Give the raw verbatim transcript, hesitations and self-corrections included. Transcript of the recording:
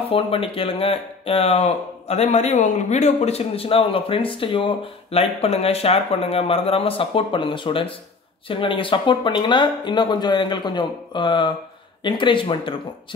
Phone பண்ணி கேளுங்க. அதே மாதிரி உங்களுக்கு வீடியோ பிடிச்சிருந்துச்சுன்னா உங்கள் ஃப்ரெண்ட்ஸ்டையும் லைக் பண்ணுங்கள், ஷேர் பண்ணுங்கள், மறந்துடாமல் சப்போர்ட் பண்ணுங்கள் ஸ்டூடெண்ட்ஸ். சரிங்களா? நீங்கள் சப்போர்ட் பண்ணிங்கன்னா இன்னும் கொஞ்சம் எங்களுக்கு கொஞ்சம் என்கரேஜ்மெண்ட் இருக்கும்.